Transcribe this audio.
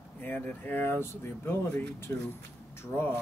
And it has the ability to draw.